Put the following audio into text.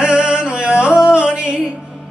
のように。